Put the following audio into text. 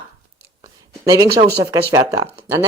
Największa huśtawka świata. Na